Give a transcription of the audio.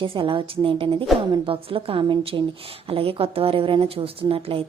చేసి ఎలా వచ్చింది ఏంటనేది కామెంట్ బాక్స్లో కామెంట్ చేయండి. అలాగే కొత్త వారు ఎవరైనా చూస్తున్నట్లయితే